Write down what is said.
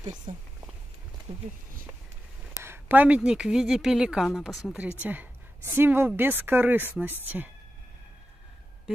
Памятник в виде пеликана, посмотрите. Символ бескорыстности.